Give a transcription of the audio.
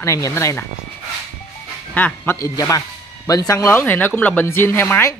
Anh em nhìn ở đây nè ha, made in Japan. Bình xăng lớn thì nó cũng là bình zin theo máy.